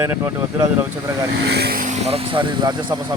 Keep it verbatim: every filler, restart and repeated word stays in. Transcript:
అయినటువంటి వద్దిరాజు రవిచంద్ర గారికి మరొకసారి రాజ్యసభ.